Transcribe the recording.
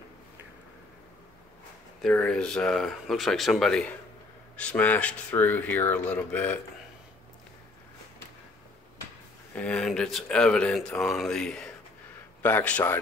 There is, looks like somebody smashed through here a little bit, and it's evident on the back side.